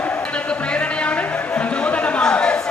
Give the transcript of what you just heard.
ഞങ്ങൾക്ക് പ്രേരണയാണ്, പ്രചോദനമാണ്.